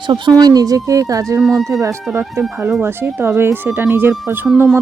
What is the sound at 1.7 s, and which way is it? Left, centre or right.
Speech, right.